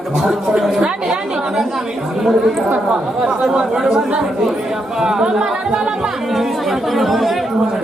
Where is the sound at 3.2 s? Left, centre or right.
Centre.